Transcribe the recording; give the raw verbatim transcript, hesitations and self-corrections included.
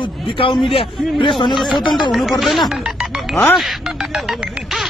बिकाउ media press भनेको स्वतन्त्र हुनु पर्दैन? हँ?